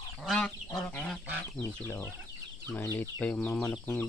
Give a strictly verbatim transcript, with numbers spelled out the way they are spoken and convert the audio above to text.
Ayan sila oh. Maliit pa yung mga manok kong.